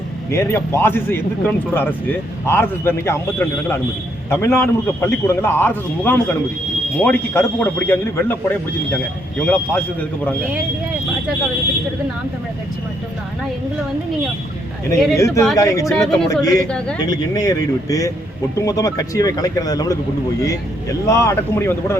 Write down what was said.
நேரடியாக பாசிச எதிர்க்கிறோம்னு சொல்ற அரசு RSS பேரணிக்கு 52 இடங்கள் அனுமதி. தமிழ்நாடு முழுக்க பள்ளிக்கூடங்களில் RSS முகாமுக்கு அனுமதி. மோடிக்கு கருப்பு கூட பிடிக்காதுன்னு சொல்லி வெள்ளை கொடையை பிடிச்சிருக்காங்க. இவங்களாம் பாசிசத்தை எதிர்க்க போறாங்க. நேரடியா பாஜக எதிர்க்கிறது நாம் தமிழர் கட்சி மட்டும்தான். ஆனா எங்களை வந்து நீங்க ஏன்னா எதிர்த்ததுக்காக எங்க சின்னத்தை முடக்கி எங்களுக்கு எண்ணெயை ரைடு விட்டு ஒட்டுமொத்தமாக கட்சியவே கலைக்கிற லெவலுக்கு கொண்டு போய் எல்லா அடக்குமுறையும் வந்து கூட.